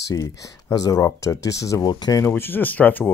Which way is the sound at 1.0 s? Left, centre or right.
Left.